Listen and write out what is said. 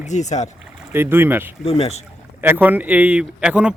জি sir. এই 2 মাস? 2 মাস। এখন এই এখনো।